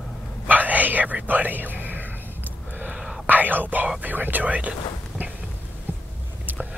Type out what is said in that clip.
But hey everybody, I hope all of you enjoyed.